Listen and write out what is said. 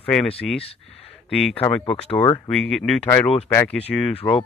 Fantasies, the comic book store. We get new titles, back issues, role